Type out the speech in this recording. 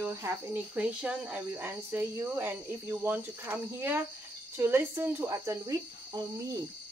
You have any question, I will answer you. And if you want to come here to listen to Ajahn Wit or me,